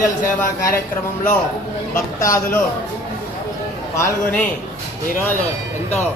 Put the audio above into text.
సేవా కార్యక్రమంలో భక్తాదులు పాల్గొని ఈరోజు ఎంతో.